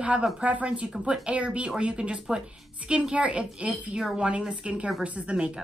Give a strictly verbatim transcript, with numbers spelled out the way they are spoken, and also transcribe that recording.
Have a preference, you can put A or B, or you can just put skincare if, if you're wanting the skincare versus the makeup.